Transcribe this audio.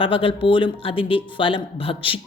പറവകൾ പോലും അതിന്റെ ഫലം ഭക്ഷിക്കും.